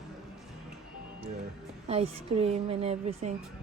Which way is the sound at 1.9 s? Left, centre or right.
Centre.